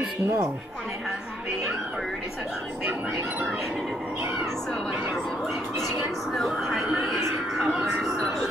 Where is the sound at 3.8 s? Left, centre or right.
Centre.